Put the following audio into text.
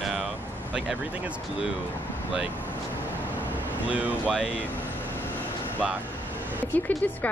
Now. Like everything is blue, like blue, white, black. If you could describe